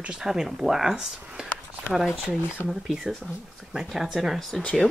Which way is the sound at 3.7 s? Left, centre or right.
Centre.